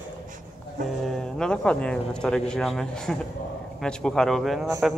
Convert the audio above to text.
No dokładnie, we wtorek już gramy mecz pucharowy. No na pewno.